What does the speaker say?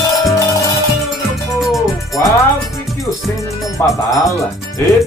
Meu povo, quase que o sino não badala.